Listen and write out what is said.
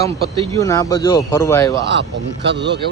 આમ પતી ગયું ને આ બાજુ ફરવા આવ્યા. આ પંખા તો જો.